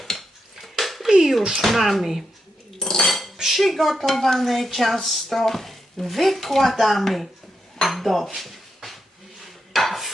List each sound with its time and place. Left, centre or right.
0.0 s dishes: centre
1.0 s speech: centre
2.7 s cutlery: centre
3.1 s cutlery: centre
3.4 s speech: centre
7.8 s dishes: centre
8.4 s a sound: centre
9.7 s dishes: centre